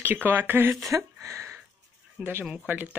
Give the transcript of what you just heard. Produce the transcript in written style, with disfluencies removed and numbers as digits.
Квакает. Даже муха летает.